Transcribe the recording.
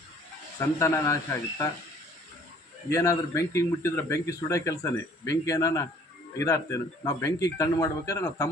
ಸಂತಾನ ನಾಶ ಆಗುತ್ತಾ? ಏನಾದರೂ ಬೆಂಕಿಗೆ ಮುಟ್ಟಿದ್ರೆ ಬೆಂಕಿ ಸುಡೋ ಕೆಲಸನೇ. ಬೆಂಕಿ ಏನಾನ ಇದಾಗ್ತೇನೆ. ನಾವು ಬೆಂಕಿಗೆ ತಣ್ಣು ಮಾಡ್ಬೇಕಾದ್ರೆ ನಾವು.